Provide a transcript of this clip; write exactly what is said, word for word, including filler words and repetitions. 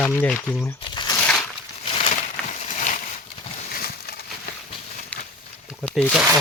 ลำใหญ่จริงนะ ปกติก็อ